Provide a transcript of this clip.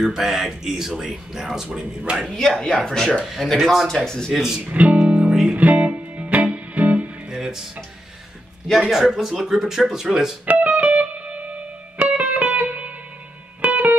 Your bag easily now is what I mean, right? Yeah, for sure. And the context is E. Over E. And it's triplets, little group of triplets, really. It's.